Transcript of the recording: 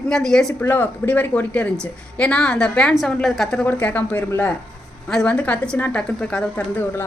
இங்கே அந்த ஏசி ஃபுல்லாக விடி வரைக்கும் ஓடிட்டே இருந்துச்சு. ஏன்னா அந்த பேன் சவுண்டில் அது கத்துறது கூட கேட்காம போயிரும்ல. அது வந்து கத்துச்சுன்னா டக்குன்னு போய் கதவை திறந்து விடலாம்.